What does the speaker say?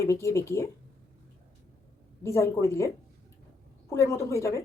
বেঁকিয়ে বেঁকিয়ে ডিজাইন করে দিলে ফুলের মতন হয়ে যাবে।